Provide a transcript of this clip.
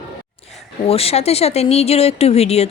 ওর সাথে সাথে নিজেরও একটু ভিডিও।